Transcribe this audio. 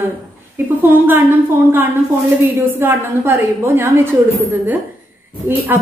ഇപ്പൊ ഫോൺ കാണണം, ഫോൺ കാണണം, ഫോണിലെ വീഡിയോസ് കാണണം എന്ന് പറയുമ്പോൾ ഞാൻ വെച്ചു കൊടുക്കുന്നത് ഈ.